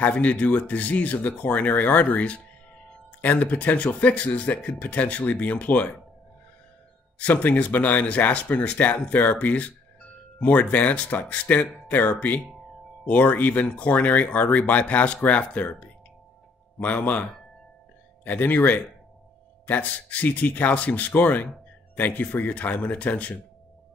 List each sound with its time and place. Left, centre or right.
0.0 s speech: left
7.2 s speech: left